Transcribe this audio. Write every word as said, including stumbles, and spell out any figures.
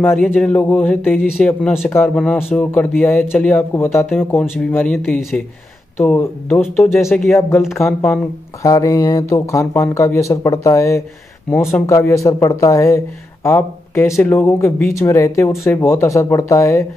बीमारियां जिन्हें लोगों से तेज़ी से अपना शिकार बनाना शुरू कर दिया है। चलिए आपको बताते हैं कौन सी बीमारियां तेज़ी से। तो दोस्तों, जैसे कि आप गलत खान पान खा रहे हैं तो खान पान का भी असर पड़ता है, मौसम का भी असर पड़ता है, आप कैसे लोगों के बीच में रहते हैं उससे बहुत असर पड़ता है।